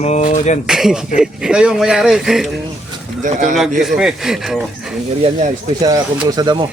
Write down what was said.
Mo dyan. Ito yung mayari. Yung Ito nag-spray. Oh. Yung area niya, spray sa control sa damo.